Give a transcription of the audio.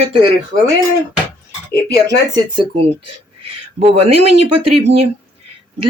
4 хвилини і 15 секунд. Бо вони мені потрібні.